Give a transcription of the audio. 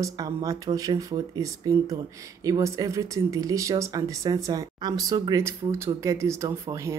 And mouthwatering food is being done. It was everything delicious, and at the same time, I'm so grateful to get this done for him.